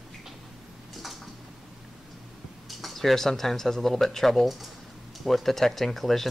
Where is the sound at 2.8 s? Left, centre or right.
Centre.